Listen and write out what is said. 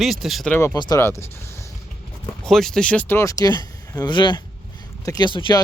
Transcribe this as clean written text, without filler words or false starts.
Лізти, ще треба постаратись. Хочете щось трошки вже таке сучасне.